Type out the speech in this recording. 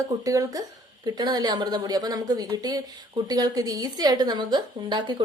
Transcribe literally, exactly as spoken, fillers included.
കുട്ടികൾക്ക് കിട്ടണതല്ലേ അമൃതം പൊടി. അപ്പൊ നമുക്ക് വീട്ടിൽ കുട്ടികൾക്ക് ഇത് ഈസി ആയിട്ട് നമുക്ക് ഉണ്ടാക്കി.